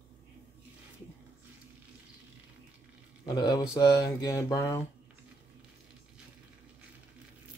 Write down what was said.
On the other side, getting brown.